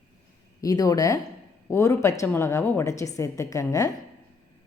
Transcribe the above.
இதோட ஒரு பச்சை மிளகாவை உடச்சி சேர்த்துக்கங்க.